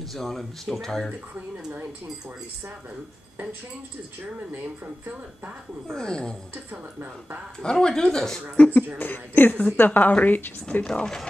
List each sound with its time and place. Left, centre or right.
0.1 s speech: centre
5.0 s speech: right
5.9 s speech: centre
6.7 s speech: right
7.6 s speech: centre
8.5 s speech: left
8.9 s a woman's voice: left
10.9 s speech: centre